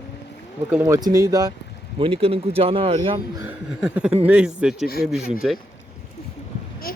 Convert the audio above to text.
Bakalım Atina'yı da Monika'nın kucağına vereceğim. Ne hissedecek, ne düşünecek?